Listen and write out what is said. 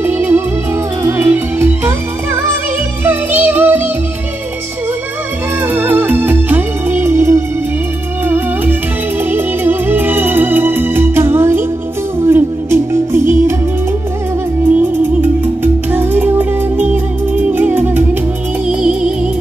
കർത്താവേ കനിവു നീ യേശുനാഥാ. Hallelujah, hallelujah. കാലിത്തൊഴുത്തിൽ പിറന്നവനേ, കരുണ നിറഞ്ഞവനേ.